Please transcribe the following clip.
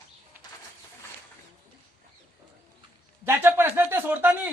ज्याचे प्रश्न ते सोडता नाही.